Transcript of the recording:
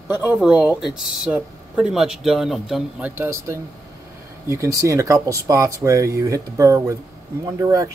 But overall, it's pretty much done. I'm done with my testing. You can see in a couple spots where you hit the burr with one direction.